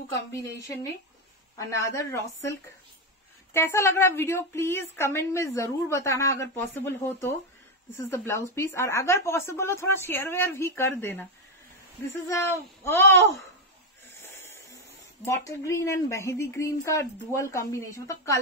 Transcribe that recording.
Combination में another raw silk. कैसा लग रहा है video please comment में जरूर बताना अगर पॉसिबल हो तो। This is the blouse piece, और अगर पॉसिबल हो थोड़ा शेयर वेयर भी कर देना। This is a bottle green and mehndi green का डुअल कॉम्बिनेशन, मतलब।